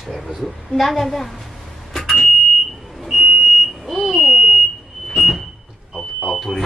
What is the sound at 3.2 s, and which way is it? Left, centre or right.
Smoke detector, right.